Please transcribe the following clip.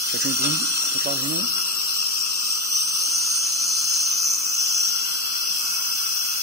شايفين الدهون دي هتطلع هنا.